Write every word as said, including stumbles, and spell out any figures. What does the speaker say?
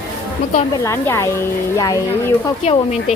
เมื่อก่อนเป็นร้านใหญ่ใหญ่อยู่ข้าวเคี่ยวโอเมนเต。